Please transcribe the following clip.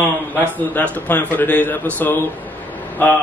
That's the plan for today's episode.